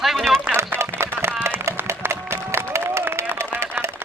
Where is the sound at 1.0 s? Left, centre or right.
Right.